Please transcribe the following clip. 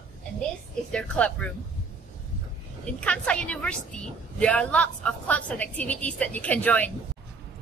And this is their club room. In Kansai University, there are lots of clubs and activities that you can join.